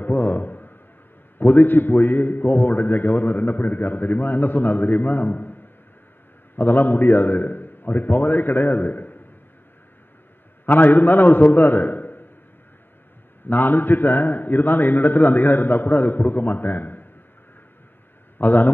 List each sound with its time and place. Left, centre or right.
0.2 s a man's voice: left
6.7 s a man's voice: left
10.6 s a man's voice: left
13.4 s a man's voice: left
18.4 s a man's voice: left